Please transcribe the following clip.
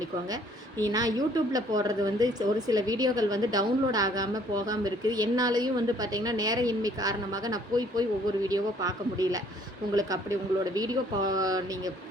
பண்ணிக்கோங்க. நான் யூடியூப்பில் போடுறது வந்து ஒரு சில வீடியோக்கள் வந்து டவுன்லோட் ஆகாமல் போகாமல் இருக்குது. என்னாலையும் வந்து பார்த்திங்கன்னா நேர இன்மை காரணமாக நான் போய் போய் ஒவ்வொரு வீடியோவாக பார்க்க முடியல. உங்களுக்கு அப்படி உங்களோட வீடியோ நீங்கள்.